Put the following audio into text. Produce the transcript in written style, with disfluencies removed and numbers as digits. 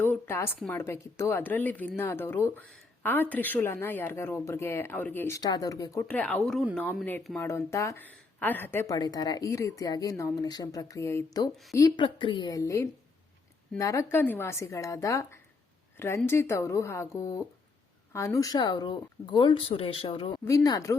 Task ಮಾಡಬೇಕಿತ್ತು. ಅದರಲ್ಲಿ win ಆದವರು ಆ ತ್ರಿಶೂಲನ ಯಾರಿಗಾರು ಒಬ್ರಿಗೆ, ಅವ್ರಿಗೆ ಇಷ್ಟ ಆದವ್ರಿಗೆ ಕೊಟ್ಟರೆ ಅವರು ನಾಮಿನೇಟ್ ಮಾಡುವಂತ ಅರ್ಹತೆ ಪಡೀತಾರೆ. ಈ ರೀತಿಯಾಗಿ ನಾಮಿನೇಷನ್ ಪ್ರಕ್ರಿಯೆ ಇತ್ತು. ಈ ಪ್ರಕ್ರಿಯೆಯಲ್ಲಿ ನರಕ ನಿವಾಸಿಗಳಾದ ರಂಜಿತ್ ಅವರು ಹಾಗೂ ಅನುಷಾ ಅವರು, ಗೋಲ್ಡ್ ಸುರೇಶ್ ಅವರು ವಿನ್ ಆದ್ರು.